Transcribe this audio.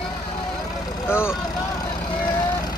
Oh.